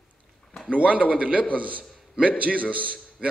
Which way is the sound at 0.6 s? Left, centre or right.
Right.